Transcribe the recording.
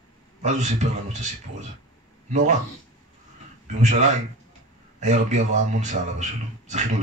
ואז הוא סיפר לנו את הסיפור הזה. נורא. בירושלים היה רבי אברהם מונסה עליו השלום. זכינו.